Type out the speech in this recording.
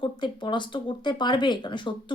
পরাস্ত করতে পারবে? কারণ শত্রু।